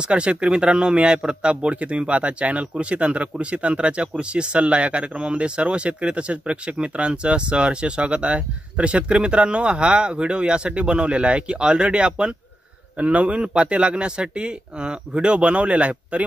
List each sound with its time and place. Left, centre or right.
0.1 s a man's voice: right